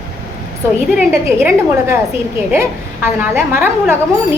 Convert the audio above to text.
So இது ரெண்டத்தையும் இரண்டு மூலக சீர்கேடு. அதனால் மரம் மூலகமும்.